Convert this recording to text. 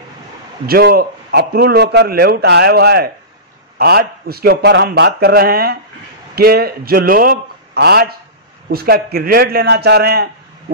जो अप्रूवल होकर लेआउट आया हुआ है, आज उसके ऊपर हम बात कर रहे हैं कि जो लोग आज उसका क्रेडिट लेना चाह रहे हैं।